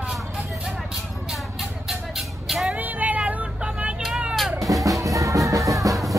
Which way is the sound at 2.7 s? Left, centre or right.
Right.